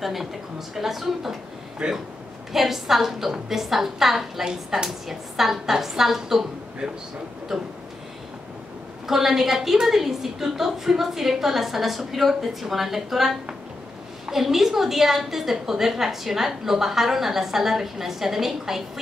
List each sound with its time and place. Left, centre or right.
0.0 s speech: centre
1.8 s speech: right
2.5 s a woman's voice: centre
9.0 s a woman's voice: centre